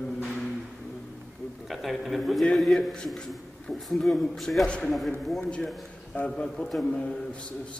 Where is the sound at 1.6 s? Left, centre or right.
Centre.